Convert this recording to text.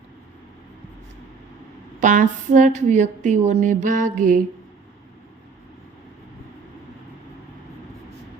65 વ્યક્તિઓને ભાગે.